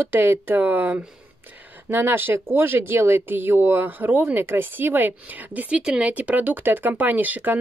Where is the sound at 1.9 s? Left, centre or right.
Right.